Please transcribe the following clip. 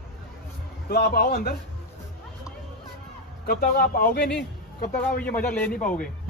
तो आप आओ अंदर, कब तक आप आओगे नहीं, कब तक आप ये मजा ले नहीं पाओगे।